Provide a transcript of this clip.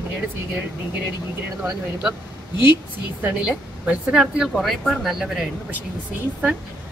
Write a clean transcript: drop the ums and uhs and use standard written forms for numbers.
Grade, C grade, D grade, E grade എന്ന് പറഞ്ഞ് വരുമ്പം ഈ സീസണിലെ മത്സരാർത്ഥികൾ കുറേ പേർ നല്ലവരായിരുന്നു. പക്ഷേ ഈ സീസൺ